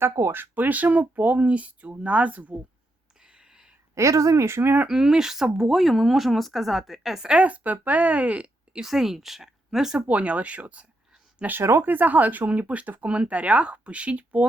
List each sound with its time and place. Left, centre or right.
0.3 s speech: right
3.2 s a sound: centre
3.9 s speech: right
4.9 s a woman's voice: centre
7.3 s speech: right
8.8 s speech: centre
10.1 s speech: right
11.8 s speech: right